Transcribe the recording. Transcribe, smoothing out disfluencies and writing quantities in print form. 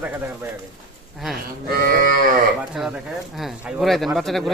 দেখেন ভাই আগে। হ্যাঁ। বাচ্চারা দেখেন। হ্যাঁ, ঘুরাই দেন বাচ্চাটা।